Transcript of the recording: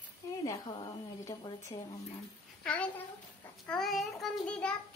এই দেখো মেয়েটা পড়েছে মাম্মা। আমি এখন দিদা।